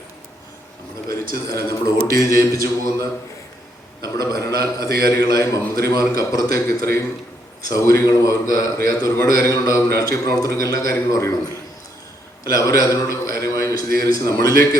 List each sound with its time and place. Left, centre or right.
1.0 s a man's voice: left
4.2 s a man's voice: left
12.5 s a man's voice: left